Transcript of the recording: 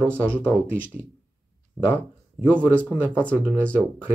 Vreau să ajut autiștii. Da? Eu voi răspunde în fața lui Dumnezeu.